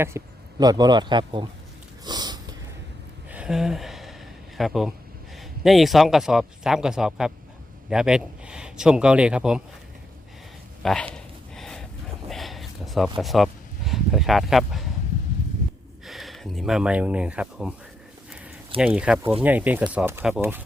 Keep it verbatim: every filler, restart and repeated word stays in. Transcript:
สิบหลอดบ่หลอดครับผม ครับผม ยังอีกสองกระสอบสามกระสอบครับ เดี๋ยวไป ชมเกาเลยครับผม ไป กระสอบกระสอบ ขาดครับ อันนี้มาใหม่หนึ่งครับผม ยังอีกครับผมยังอีกเป็นกระสอบครับผม